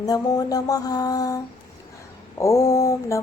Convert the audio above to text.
नमो नमः. ओम.